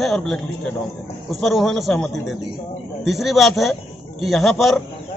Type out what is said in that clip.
और black listed होंगे, उस पर उन्होंने सहमति दे दी है। तीसरी बात है कि यहाँ पर